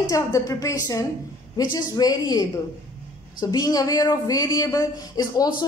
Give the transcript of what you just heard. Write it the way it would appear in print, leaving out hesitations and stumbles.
Of the preparation, which is variable. So being aware of variable is also